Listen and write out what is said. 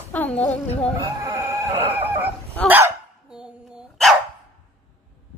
เอางงงง เอา งงงง